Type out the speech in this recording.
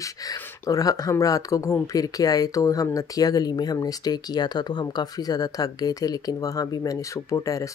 और हम रात को घूम फिर के आए तो हम नथिया गली में हमने स्टे किया था, तो हम काफ़ी ज़्यादा थक गए थे, लेकिन वहाँ भी मैंने सुबह टेरेस।